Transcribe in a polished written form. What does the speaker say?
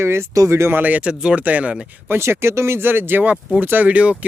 वेळेस तो व्हिडिओ मला याच्यात जोडता येणार नाही. पण शक्यतो मी जर जेव्हा पुढचा व्हिडिओ.